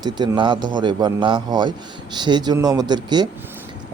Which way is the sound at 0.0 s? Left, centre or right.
Centre.